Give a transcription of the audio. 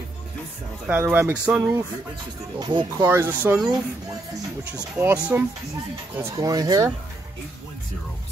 Panoramic sunroof. The whole car is a sunroof, which is awesome. Let's go in here.